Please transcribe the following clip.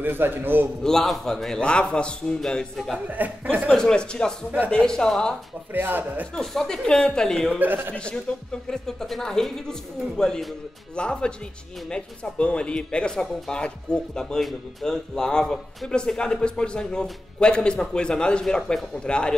Poder usar de novo. Lava, né? Lava a sunga antes de secar. Quantos pessoas tira a sunga, deixa lá. Uma freada. Não, só decanta ali. Os bichinhos estão crescendo, tá tendo a rave dos fungos ali. Lava direitinho, mete um sabão ali, pega sabão barra de coco da mãe no tanque, lava. Põe pra secar, depois pode usar de novo. Cueca a mesma coisa, nada de virar cueca ao contrário.